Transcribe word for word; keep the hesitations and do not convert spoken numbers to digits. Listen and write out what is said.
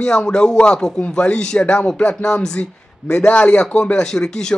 Muda huu hapo kumvalisha Diamond Platnumz medali ya kombe la shirikisho.